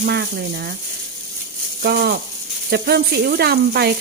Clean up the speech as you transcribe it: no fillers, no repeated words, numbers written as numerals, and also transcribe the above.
มากๆเลยนะ ก็จะเพิ่มซีอิ๊วดำไป